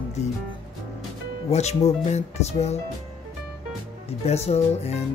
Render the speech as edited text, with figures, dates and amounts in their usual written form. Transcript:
The watch movement as well, the bezel, and